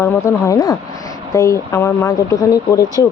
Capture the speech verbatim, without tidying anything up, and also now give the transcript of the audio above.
মতন হয় না, তাই আমার মা যতখানি করেছে।